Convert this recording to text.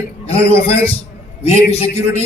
Electoral Affairs, VIP Security.